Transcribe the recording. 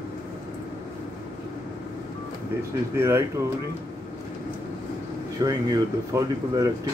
This is the right ovary, showing you the follicular activity.